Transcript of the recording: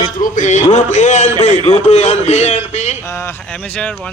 Group A. Group A and B, Group A and B. A and B. Amateur.